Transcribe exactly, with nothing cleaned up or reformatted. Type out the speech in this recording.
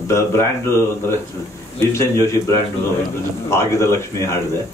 Brand ಅಂದರೆ Bhimsen Joshi brand ಭಾಗ್ಯದ ಲಕ್ಷ್ಮಿ ಹಾಡಿದೆ.